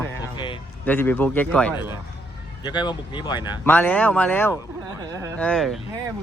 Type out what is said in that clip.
โอเค เดี๋ยวจะไปบุกยายก้อย เดี๋ยวใกล้มาบุกนี้บ่อยนะ มาแล้วมาแล้ว เออ แม่มึง